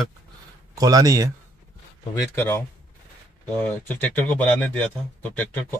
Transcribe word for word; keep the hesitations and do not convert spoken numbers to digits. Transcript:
खोला नहीं है, तो वेट कर रहा हूँ। तो एक्चुअली ट्रैक्टर को बनाने दिया था, तो ट्रैक्टर को।